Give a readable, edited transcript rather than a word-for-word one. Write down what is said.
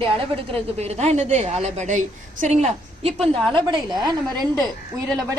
அளவெடுக்கிறதுக்கு பேரு தான் என்னது? அளபடை. சரிங்களா? இப்ப இந்த அளபடையில நம்ம ரெண்டு உயிரளபடை,